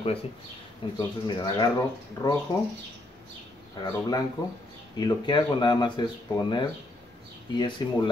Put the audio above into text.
Así. Entonces, miren, agarro rojo, agarro blanco y lo que hago nada más es poner y es simular.